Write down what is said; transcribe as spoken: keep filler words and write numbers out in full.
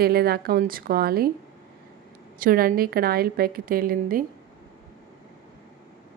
తేలేదాకా ఉంచుకోవాలి. చూడండి, ఇక్కడ ఆయిల్ పైకి తేలింది.